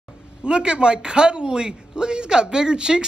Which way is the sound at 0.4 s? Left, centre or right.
Right.